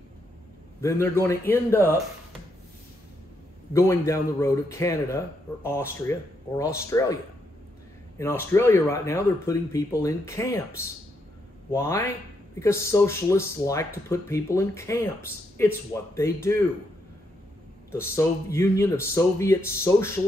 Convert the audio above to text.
Then they're going to end up going down the road of Canada or Austria or Australia. In Australia right now, they're putting people in camps. Why? Because socialists like to put people in camps. It's what they do. The Union of Soviet Socialist